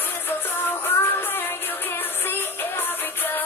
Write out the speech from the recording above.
Mistletoe hung where you can see every.